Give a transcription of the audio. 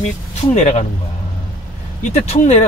툭 내려가는 거야. 이때 툭 내려.